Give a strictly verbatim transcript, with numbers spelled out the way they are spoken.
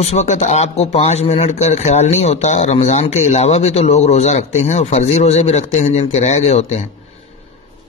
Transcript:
उस वक़्त आपको पाँच मिनट का ख्याल नहीं होता। रमज़ान के अलावा भी तो लोग रोज़ा रखते हैं और फ़र्ज़ी रोज़े भी रखते हैं जिनके रह गए होते हैं।